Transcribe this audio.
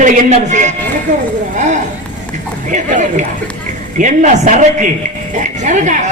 என்ன விஷயம்? என்ன சரக்கு?